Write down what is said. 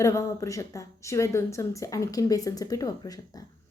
रवा वापरू शकता. शिवाय 2 चमचे आणखीन बेसनचं पीठ वापरू शकता.